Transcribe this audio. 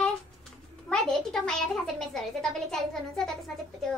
मलाई धेरै टिकटकमा आइरहेको थियो खास गरी मेसेजहरू चाहिँ, तपाईँले च्यालेन्ज गर्नुहुन्छ तर त्यसमा चाहिँ त्यो।